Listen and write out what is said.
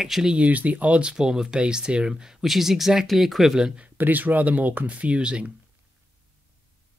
Actually use the odds form of Bayes' theorem, which is exactly equivalent but is rather more confusing.